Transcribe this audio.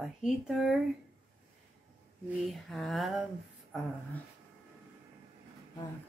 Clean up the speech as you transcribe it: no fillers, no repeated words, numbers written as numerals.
A heater. We have